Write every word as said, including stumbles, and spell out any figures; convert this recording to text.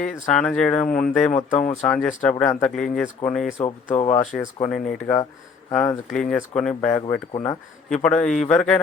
స్నానం చేయడం ముందే మొత్తం స్నానం చేసేటప్పుడే అంతా క్లీన్ చేసుకొని, సోప్తో వాష్ చేసుకొని, నీట్గా క్లీన్ చేసుకొని బ్యాగ్ పెట్టుకున్నా. ఇప్పుడు ఎవరికైనా.